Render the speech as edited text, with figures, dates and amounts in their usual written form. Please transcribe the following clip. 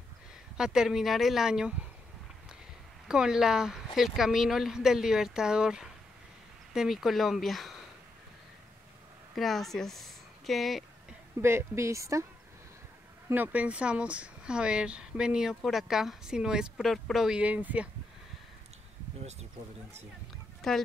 A terminar el año con el camino del Libertador de mi Colombia. Gracias. Qué vista. No pensamos haber venido por acá, si no es por providencia. Nuestra providencia. Tal.